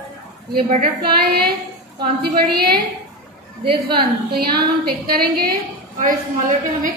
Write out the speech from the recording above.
ये बटरफ्लाई है, कौन सी बड़ी है? This one. तो यहाँ हम टिक करेंगे और स्मॉलर पे हमें।